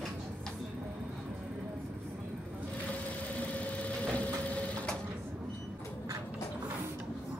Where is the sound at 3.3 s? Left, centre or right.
Left.